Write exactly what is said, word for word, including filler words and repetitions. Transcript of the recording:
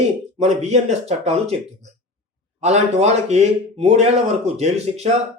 మన బిఎన్ఎస్ చట్టాలు చెబుతున్నాయి. అలాంటి వాళ్ళకి మూడేళ్ల వరకు జైలు శిక్ష.